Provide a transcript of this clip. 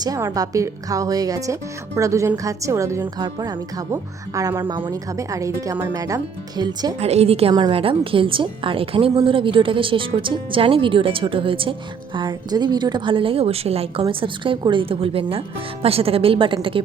আমার বাপির খাওয়া হয়ে গেছে, ওরা দুজন খাচ্ছে, ওরা দুজন খাওয়ার পর আমি খাবো আর আমার মামনি খাবে। আর এইদিকে আমার ম্যাডাম খেলছে, আর এইদিকে আমার ম্যাডাম খেলছে। আর এখানেই বন্ধুরা ভিডিওটাকে শেষ করছি। জানি ভিডিওটা ছোট হয়েছে, আর যদি ভিডিওটা ভালো লাগে অবশ্যই like, comment, subscribe করে দিতে ভুলবেন না। পাশে থাকা বেল বাটনটাকে।